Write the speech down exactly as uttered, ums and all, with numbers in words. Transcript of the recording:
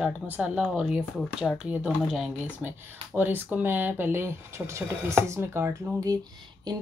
चाट मसाला और ये फ्रूट चाट, ये दोनों जाएंगे इसमें। और इसको मैं पहले छोटे छोटे पीसेस में काट लूँगी। इन।